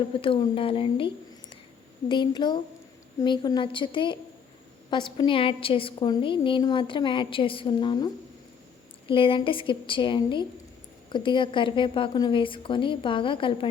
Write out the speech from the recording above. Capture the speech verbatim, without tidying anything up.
కలుపుతూ ఉండాలండి. దీంట్లో మీకు నచ్చితే పసుపుని యాడ్ చేసుకోండి, నేను మాత్రం యాడ్ చేస్తున్నాను, లేదంటే స్కిప్ చేయండి. కొద్దిగా కరివేపాకును వేసుకొని బాగా కలపండి.